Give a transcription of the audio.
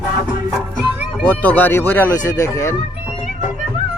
কত গাড়ি ভরা লইছে দেখেন।